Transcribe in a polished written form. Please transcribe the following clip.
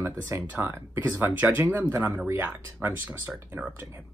At the same time. Because if I'm judging them, then I'm going to react. I'm just going to start interrupting him.